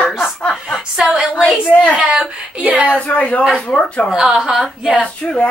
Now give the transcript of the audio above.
So at least, you know. Yeah, that's right. He's always worked hard. Uh-huh. Yeah. That's true.